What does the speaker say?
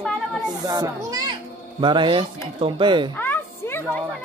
Barang ya, tompe.